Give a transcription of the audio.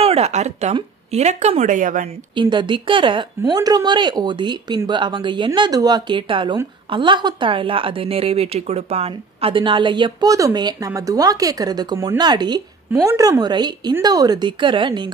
அர்த்தம் இரக்கமுடையவன். இந்த திக்கரை 3 முறை ஓதி பின்பு அவங்க என்ன துவா கேட்டாலும் அல்லாஹு தஆலா அதை நிறைவேற்றி கொடுப்பான். அதனால எப்போதுமே நம்ம துவா கேட்கறதுக்கு முன்னாடி 3 முறை இந்த ஒரு திக்கரை நீங்க